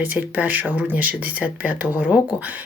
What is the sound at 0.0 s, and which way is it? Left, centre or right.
Speech, right.